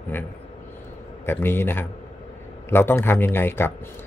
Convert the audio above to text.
นะ แบบนี้นะครับ เราต้องทำยังไงกับ